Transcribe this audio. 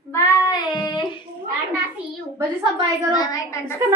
Bye, tata, see you. बच्चे सब bye करो। Bye bye, tata.